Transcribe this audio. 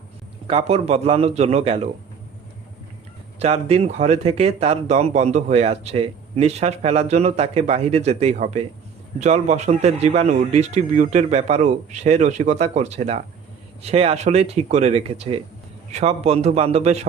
কাপড় বদলানোর জন্য গেল। 4 দিন ঘরে থেকে তার দম বন্ধ হয়ে আসছে। নিঃশ্বাস ফেলার জন্য তাকে বাহিরে যেতেই হবে। জল বসন্তের জীবাণু ডিস্ট্রিবিউটের ব্যাপারও সে রসিকতা করছে না। সে আসলেই ঠিক করে রেখেছে। সব বন্ধু বান্ধবের।